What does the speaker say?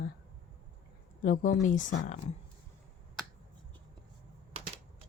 แล้วก็มี3